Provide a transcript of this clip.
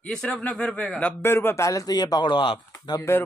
ये सिर्फ 90 रुपए का। 90 रुपए। पहले तो ये पकड़ो आप, 90।